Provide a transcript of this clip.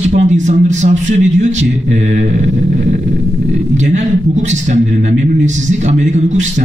Pound insanları sarsıyor ve diyor ki genel hukuk sistemlerinden memnuniyetsizlik Amerikan hukuk sistemleri.